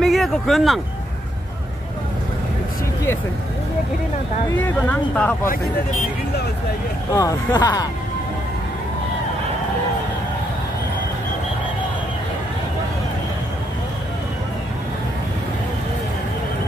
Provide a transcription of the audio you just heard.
मिगेको कुन नाङ? मिगेको नाङ थाहा पर्छ।